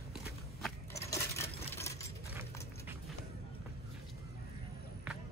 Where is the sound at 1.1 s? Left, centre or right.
Centre.